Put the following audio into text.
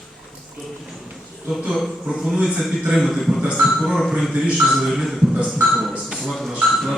Тобто пропонується підтримати протест прокурора, прийняти рішення задовольнити протест прокурора, скасувати наше.